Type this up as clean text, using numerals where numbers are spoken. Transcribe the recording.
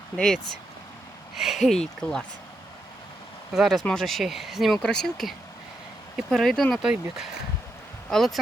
Дивіться. Гей, клас. Зараз, може, ще й зніму кросівки і перейду на той бік. Але це